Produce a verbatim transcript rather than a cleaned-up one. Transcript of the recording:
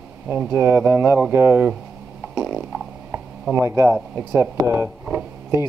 And uh, then that'll go on like that, except uh, these